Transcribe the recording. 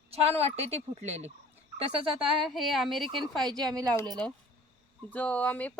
छान वाटते ती फुटलेली. तसंच आता हे अमेरिकन 5G आम्ही लावलेलं, जो आम्ही.